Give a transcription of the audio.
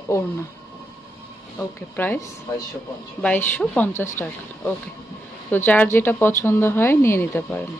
ওড়না। ওকে, প্রাইস 2250 টাকা। ওকে, তো যার যেটা পছন্দ হয় নিয়ে নিতে পারেন।